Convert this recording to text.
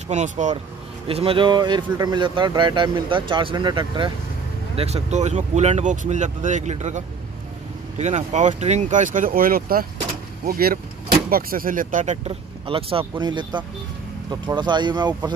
55 horse power. इसमें जो air filter मिल जाता है, ड्राई टाइप मिलता है, 4 सिलेंडर ट्रैक्टर है, देख सकते हो। इसमें कूलेंट बॉक्स मिल जाता था 1 लीटर का, ठीक है ना। पावर स्टीयरिंग का इसका जो ऑयल होता है वो गियर बक्से से लेता है ट्रैक्टर, अलग से आपको नहीं लेता। तो थोड़ा सा आइए मैं ऊपर से।